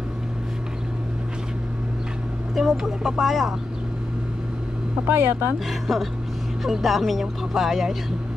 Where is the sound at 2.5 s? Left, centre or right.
Centre.